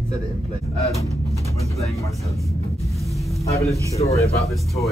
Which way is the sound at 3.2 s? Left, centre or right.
Centre.